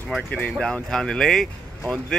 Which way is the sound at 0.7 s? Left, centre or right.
Centre.